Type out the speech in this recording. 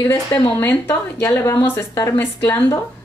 De este momento ya le vamos a estar mezclando.